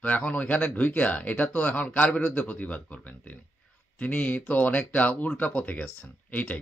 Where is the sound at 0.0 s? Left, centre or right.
Left.